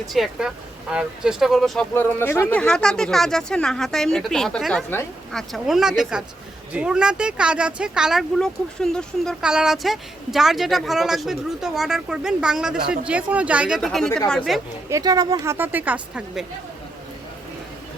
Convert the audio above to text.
দিচ্ছি একটা, আর চেষ্টা করবো সবগুলোর ওড়নার সামনে এগুলো কি দিয়ে আপনাদের বোঝানোর হাতাতে কাজ আছে না হাতা এমনি প্রিন্ট, এটাতে হাতার তাই না? কাজ নাই। আচ্ছা, ওড়নাতে ঠিক আছে? কাজ। জি। ওড়নাতে কাজ আছে। কালারগুলো খুব সুন্দর সুন্দর কালার আছে। যার যেটা ভালো দেখেন কত সুন্দর। লাগবে দ্রুত অর্ডার করবেন। বাংলাদেশের যে কোনো জায়গা থেকে নিতে হাতাতে কাজ আছে পারবেন। আপু। এটার আবার হাতাতে কাজ থাকবে।